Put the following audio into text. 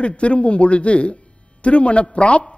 திரும்பும் பொழுது திருமண பிராப்தி.